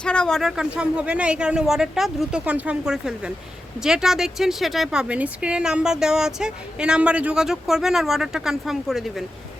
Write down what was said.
ছাড়া order confirm হবে না, এই কারণে অর্ডারটা দ্রুত কনফার্ম করে ফেলবেন। যেটা দেখছেন সেটাই পাবেন। স্ক্রিনে নাম্বার দেওয়া আছে, এই নাম্বারে যোগাযোগ করবেন আর অর্ডারটা কনফার্ম করে দিবেন।